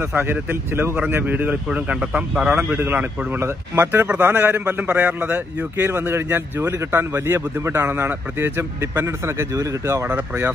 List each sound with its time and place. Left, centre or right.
0.1 s a man's voice: right
10.0 s a man's voice: right